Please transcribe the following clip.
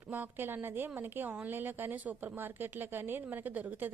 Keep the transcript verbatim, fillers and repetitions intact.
Mocktail అన్నది మనకి ఆన్లైన్లో కానీ సూపర్ మార్కెట్లో కానీ మనకి దొరుకుతుంది.